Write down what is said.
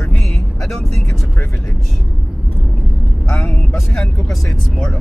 For me, I don't think it's a privilege. Ang basihan ko kasi, it's more of